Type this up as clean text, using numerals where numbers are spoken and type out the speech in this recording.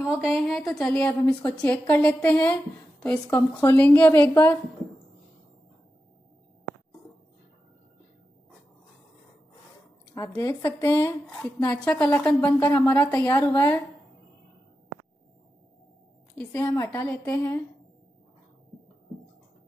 हो गए हैं। तो चलिए अब हम इसको चेक कर लेते हैं। तो इसको हम खोलेंगे अब एक बार। आप देख सकते हैं कितना अच्छा कलाकंद बनकर हमारा तैयार हुआ है। इसे हम हटा लेते हैं।